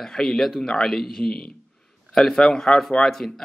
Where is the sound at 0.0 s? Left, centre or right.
Centre.